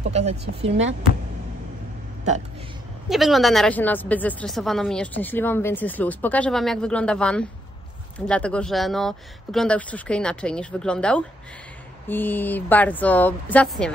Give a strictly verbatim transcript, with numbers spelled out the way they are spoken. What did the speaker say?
Pokazać się w filmie? Tak. Nie wygląda na razie na zbyt zestresowaną i nieszczęśliwą, więc jest luz. Pokażę Wam, jak wygląda van, dlatego że no, wygląda już troszkę inaczej, niż wyglądał. I bardzo zacnie.